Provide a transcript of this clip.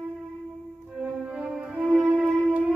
(no speech)